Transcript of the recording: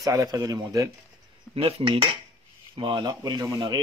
9000 هذو les modèles 9000. Voilà، وري لهم أنا غير.